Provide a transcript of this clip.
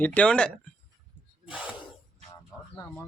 ఇట్టే ఉండే.